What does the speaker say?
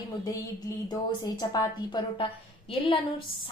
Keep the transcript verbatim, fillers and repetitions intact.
ಮುದ್ದೆ, ಇಡ್ಲಿ, ದೋಸೆ, ಚಪಾತಿ, ಪರೋಟ ಎಲ್ಲನೂ.